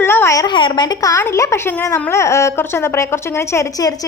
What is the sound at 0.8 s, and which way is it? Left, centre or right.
Speech, left.